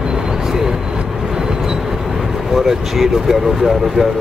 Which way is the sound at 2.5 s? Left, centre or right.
Centre.